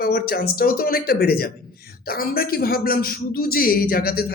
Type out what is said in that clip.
পাওয়ার চান্সটাও তো অনেকটা বেড়ে যাবে। তা আমরা কি ভাবলাম, শুধু যে এই জায়গাতে।